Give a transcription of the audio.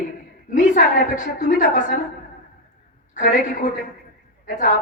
मी सांगण्यापेक्षा तुम्ही तपासा ना, खरे की खोटे. याचा.